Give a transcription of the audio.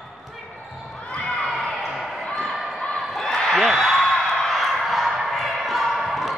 Yes.